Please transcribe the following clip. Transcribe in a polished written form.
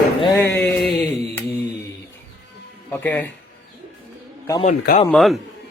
Okay, come on, come on.